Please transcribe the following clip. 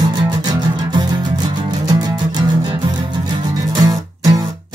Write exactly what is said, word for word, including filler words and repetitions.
(no speech)